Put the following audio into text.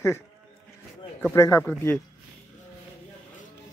कपड़े खराब कर दिए।